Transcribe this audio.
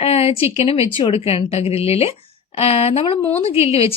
ചിക്കനും വെച്ച് കൊടുക്കുകയാണ് കേട്ടോ ഗ്രില്ലിൽ. നമ്മൾ 3 ഗ്രില്ല് വെച്ച്.